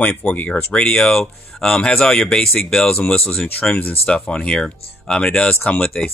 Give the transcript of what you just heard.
2.4 gigahertz radio. Has all your basic bells and whistles and trims and stuff on here. It does come with a